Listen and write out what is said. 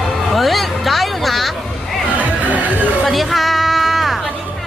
เฮ้ย ได้อยู่นะ สวัสดีค่ะ